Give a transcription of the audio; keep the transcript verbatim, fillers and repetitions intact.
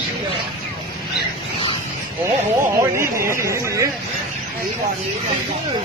โอ้โหโอ้โหหนีหนีหนีหนี